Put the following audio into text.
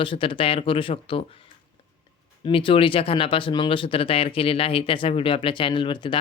मंगळसूत्र तयार करू शकतो. मी चोळीच्या खणापासून मंगळसूत्र तयार केलेलं आहे, त्याचा व्हिडिओ आपल्या चॅनलवरती.